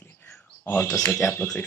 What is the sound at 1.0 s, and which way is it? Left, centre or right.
Speech, left.